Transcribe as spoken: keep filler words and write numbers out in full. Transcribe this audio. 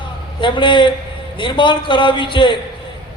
એમણે નિર્માણ કરાવી છે.